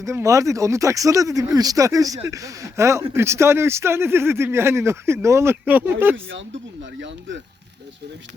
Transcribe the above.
Dedim var dedi, onu taksana dedim. 3 tane 3 ha, 3 tane 3 tanedir dedim yani ne olur ne olmaz. Aydın yandı bunlar, yandı. Ben söylemiştim.